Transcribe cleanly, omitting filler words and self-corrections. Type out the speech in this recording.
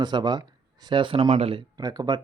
శాసనమండలి. ప్రక్కపక్క.